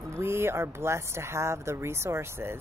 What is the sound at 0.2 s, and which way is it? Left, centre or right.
Speech, right.